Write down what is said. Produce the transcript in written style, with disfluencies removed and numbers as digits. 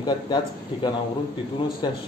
त्याच ठिकाणावरून तिथूनच त्या.